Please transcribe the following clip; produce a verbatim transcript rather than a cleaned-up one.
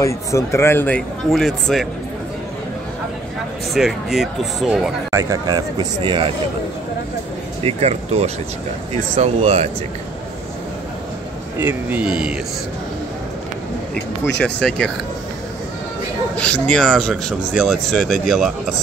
Центральной улице всех гей-тусовок. Ай, какая вкуснятина. И картошечка, и салатик, и рис, и куча всяких шняжек, чтобы сделать все это дело.